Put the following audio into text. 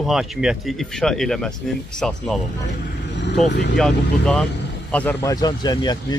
Hakimiyyəti ifşa eləməsinin qisasını alırlar. Tofiq Yaqubludan Azərbaycan cəmiyyətinin.